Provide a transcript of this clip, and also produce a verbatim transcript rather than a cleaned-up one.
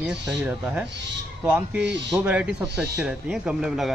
लिए सही रहता है। तो आम की दो वैरायटी सबसे अच्छी रहती है गमले में लगाने।